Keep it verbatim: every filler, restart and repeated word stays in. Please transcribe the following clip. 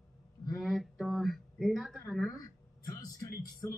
えー、っと、だからな。確かに貴様。